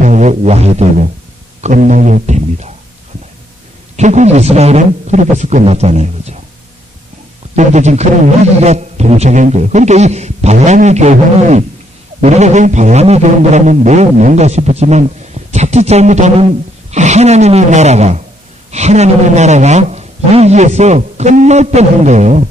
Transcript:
하고 와해되고 끝나게 됩니다. 결국 이스라엘은 그렇게 해서 끝났잖아요. 그죠? 그런데 지금 그런 위기가 봉착한 거예요. 그러니까 이 발람의 교훈이 우리가 그냥 발람의 교훈 그러면 뭔가 싶었지만 자칫 잘못하면 하나님의 나라가 여기에서 끝날 뻔한 거예요.